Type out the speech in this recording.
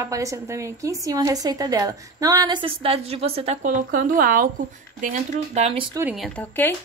Aparecendo também aqui em cima a receita dela. Não há necessidade de você tá colocando álcool dentro da misturinha, tá ok?